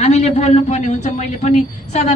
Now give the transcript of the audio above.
हामीले बोल्नुपर्ने हुन्छ। मैले पनि सदन।